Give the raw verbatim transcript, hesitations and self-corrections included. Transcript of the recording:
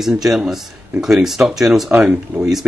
And journalists, including Stock Journal's own Louise.